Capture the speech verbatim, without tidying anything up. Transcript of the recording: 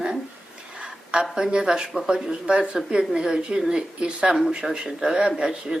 A ponieważ pochodził z bardzo biednej rodziny i sam musiał się dorabiać, więc